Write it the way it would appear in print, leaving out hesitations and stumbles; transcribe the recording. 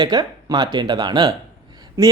മാറ്റേണ്ടതാണ്.